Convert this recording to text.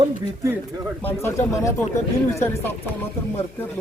भीती माणसाच्या मनात होते, बिनविषारी साप चावला तर मरतेत.